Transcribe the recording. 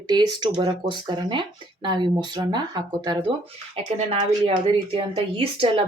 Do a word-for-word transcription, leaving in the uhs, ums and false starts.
Taste ಬರೋಕ್ಕೋಸ್ಕರನೇ ನಾವು ಈ ಮೊಸರನ್ನ ಹಾಕೋತಾ ಇರೋದು. ಯಾಕೆಂದರೆ ನಾವಿಲ್ಲಿ ಯಾವುದೇ ರೀತಿಯಾದಂಥ ಈಸ್ಟ್ ಎಲ್ಲ.